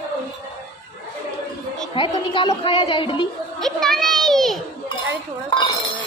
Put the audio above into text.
है तो निकालो, खाया जाए इडली। इतना नहीं। अरे थोड़ा।